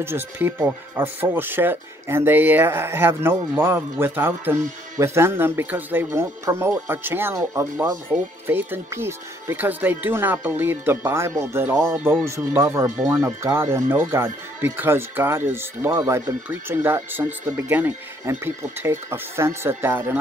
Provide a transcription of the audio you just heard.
Religious people are full of shit, and they have no love within them, because they won't promote a channel of love, hope, faith, and peace, because they do not believe the Bible that all those who love are born of God and know God, because God is love. I've been preaching that since the beginning, and people take offense at that. And